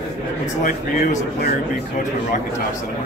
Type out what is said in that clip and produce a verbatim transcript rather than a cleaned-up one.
What's it like for you as a player being coached by Rocky Thompson?